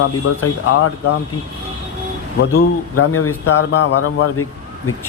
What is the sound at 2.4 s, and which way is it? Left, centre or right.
Speech, left.